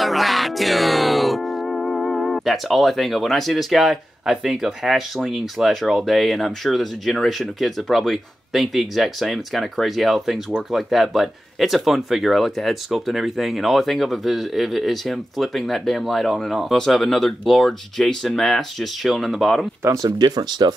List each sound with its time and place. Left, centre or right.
0.0 s music: centre
20.1 s speech: right